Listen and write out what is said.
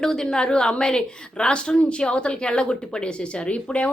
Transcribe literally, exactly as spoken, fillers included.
తిన్నారు, అమ్మాయిని రాష్ట్రం నుంచి అవతలకి ఎళ్ళగొట్టి పడేసేసారు. ఇప్పుడేమో.